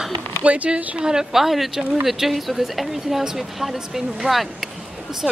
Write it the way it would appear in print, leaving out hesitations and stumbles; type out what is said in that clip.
We're just trying to find a Joe and the Juice because everything else we've had has been rank. So